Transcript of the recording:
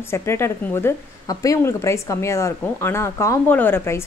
செப்பரேட்டாக இருக்கும்போது அப்போயும் உங்களுக்கு ப்ரைஸ் கம்மியாக தான் இருக்கும். ஆனால் காம்போவில் வர ப்ரைஸ்.